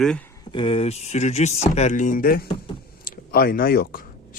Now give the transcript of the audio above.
Sürücü siperliğinde ayna yok.